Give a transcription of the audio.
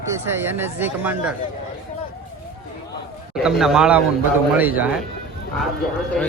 છે NSG commander. તમને માળાઓ ને બધું મળી જાય. જોઈ.